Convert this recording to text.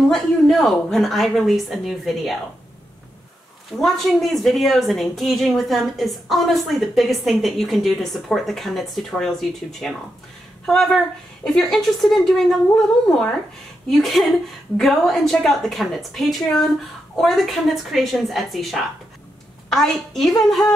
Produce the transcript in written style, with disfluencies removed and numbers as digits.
Let you know when I release a new video. Watching these videos and engaging with them is honestly the biggest thing that you can do to support the ChemKnits Tutorials YouTube channel. However, if you're interested in doing a little more, you can go and check out the ChemKnits Patreon or the ChemKnits Creations Etsy shop. I even have